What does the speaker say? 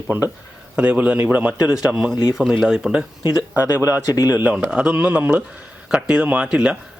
ഉണ്ട്. അതേപോലെ തന്നെ ഇവിടെ മറ്റൊരു സ്റ്റമ്മ് ലീഫൊന്നും ഇല്ലാതെ ഇപ്പുണ്ട്. ഇത് അതേപോലെ ആ ചെടിയിലും എല്ലാം ഉണ്ട്. അതൊന്നും നമ്മൾ കട്ട് ചെയ്ത് മാറ്റില്ല.